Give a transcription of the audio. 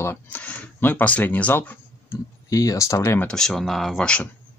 Ну и последний залп. И оставляем это все на ваше.